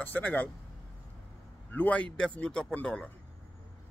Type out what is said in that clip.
Ndax Sénégal lu waay def ñu toppandoo la.